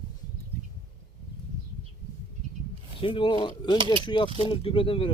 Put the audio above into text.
Şimdi bunu önce şu yaptığımız gübreden verelim.